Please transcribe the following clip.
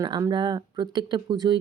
আমরা প্রত্যেকটা পুজোই।